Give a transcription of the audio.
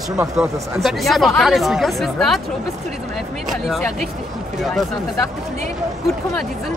Macht dort das Und dann ist ja noch gar nichts gegessen. Bis dato, bis zu diesem Elfmeter lief es ja richtig gut für die Eintracht. Da dachte ich, nee, gut, guck mal, die sind